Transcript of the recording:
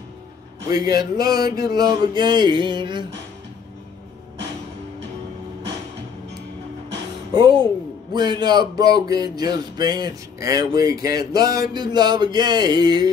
We can learn to love again. Oh, we're not broken, just bent, and we can learn to love again.